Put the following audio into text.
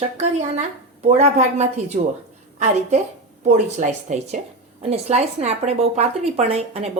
શક્કરિયાના પોળા ભાગમાંથી જુઓ, આ રીતે પોળી સ્લાઇસ થઈ છે અને સ્લાઇસને આપણે બહુ પાતળી પણ નહીં અને